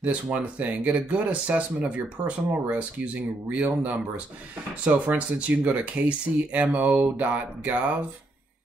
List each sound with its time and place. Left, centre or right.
0.0 s speech: centre